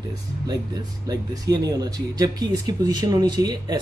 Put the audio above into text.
This, like this, like this, ये नहीं होना चाहिए, जबकि इसकी पोजीशन होनी चाहिए।